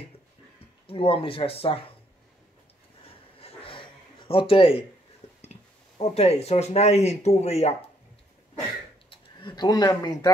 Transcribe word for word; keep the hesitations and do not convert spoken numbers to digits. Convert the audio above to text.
Juomisessa. Okei. Okei, se olisi näihin tuvia tunnelmiin.